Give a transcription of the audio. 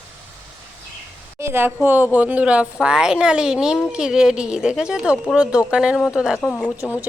এই দেখো বন্ধুরা, ফাইনালি নিমকি রেডি। দেখেছো তো, পুরো দোকানের মতো দেখো মুচমুচে।